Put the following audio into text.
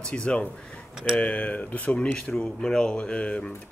Decisão do seu ministro Manuel.